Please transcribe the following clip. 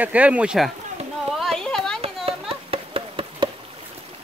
Aquel mucha. No, ahí se baña nada más.